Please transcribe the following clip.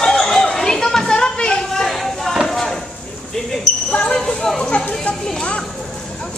Dito masarap eh. Bawal gusto ko tatlo-tatlo nga.